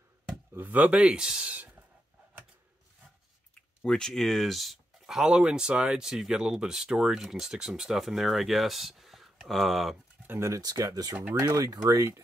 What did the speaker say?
The base, which is hollow inside, so you've got a little bit of storage. You can stick some stuff in there, I guess. And then it's got this really great